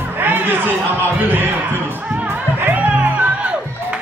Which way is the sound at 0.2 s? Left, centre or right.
Right.